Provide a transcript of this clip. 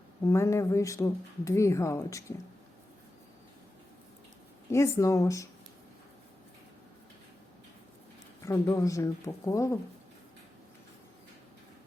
У мене вийшло дві галочки. І знову ж продовжую по колу.